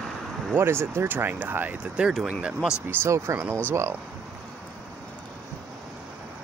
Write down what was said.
What is it they're trying to hide that they're doing that must be so criminal as well?